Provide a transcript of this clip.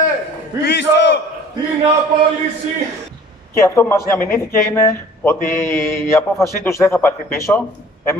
Πίσω την απόλυση! Και αυτό που μας διαμηνύθηκε είναι ότι η απόφασή τους δεν θα πάρθει πίσω.